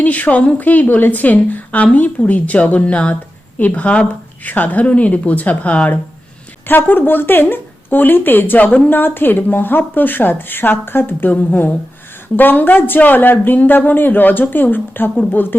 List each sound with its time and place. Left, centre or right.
0.0 s a woman's voice: left
6.7 s speech: left